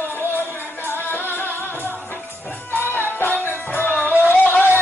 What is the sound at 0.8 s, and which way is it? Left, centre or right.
Music, left.